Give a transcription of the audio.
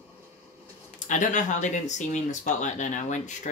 I don't know how they didn't see me in the spotlight then. I went straight.